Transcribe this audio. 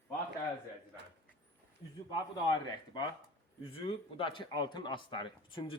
Bax, dəyərli izləyicilərim. Üzü, bax, bu da ayrı rəngdir, bax. Üzü, bu da ki altın astarı. Üçüncü.